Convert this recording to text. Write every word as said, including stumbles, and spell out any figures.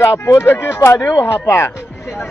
Da puta que pariu, rapaz.